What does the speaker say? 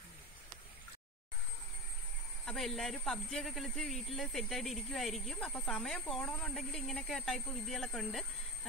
അപ്പൊ എല്ലാവരും പബ്ജി ഒക്കെ കളിച്ച് വീട്ടിൽ സെറ്റായിട്ട് ഇരിക്കുമായിരിക്കും. അപ്പൊ സമയം പോകണമെന്നുണ്ടെങ്കിൽ ഇങ്ങനെയൊക്കെ ടൈപ്പ് വിദ്യകളൊക്കെ ഉണ്ട്.